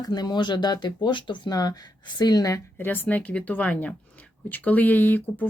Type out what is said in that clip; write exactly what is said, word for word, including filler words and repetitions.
Не може дати поштовх на сильне рясне квітування. Хоч коли я її купувала,